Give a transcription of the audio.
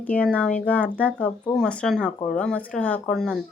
ಈಗ ನಾವೀಗ ಅರ್ಧ ಕಪ್ಪು ಮೊಸರನ್ನು ಹಾಕ್ಕೊಳ್ಳುವ. ಮೊಸರು ಹಾಕೊಂಡ ನಂತರ.